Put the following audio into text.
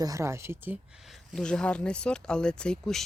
Графіті. Дуже гарний сорт, але цей кущ.